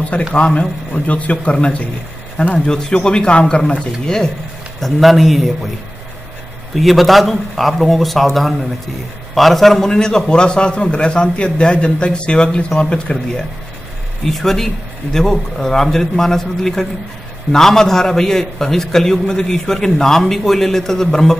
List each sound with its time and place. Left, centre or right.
0.4 s speech: left
4.7 s speech: centre
6.7 s a man's voice: centre
14.3 s a man's voice: centre